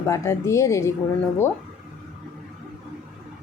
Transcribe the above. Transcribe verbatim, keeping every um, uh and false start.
Butter দিয়ে ready করে নেবো।